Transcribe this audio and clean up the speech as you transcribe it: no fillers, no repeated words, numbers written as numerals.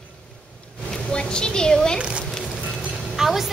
What you doing? I was